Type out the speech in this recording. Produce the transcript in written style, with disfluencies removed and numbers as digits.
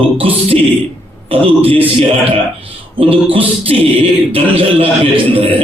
ಕುಸ್ತಿ ಅದು ದೇಸಿ ಆಟ. ಒಂದು ಕುಸ್ತಿ ದಂಗಲ್ ಆಗ್ಬೇಕಂದ್ರೆ.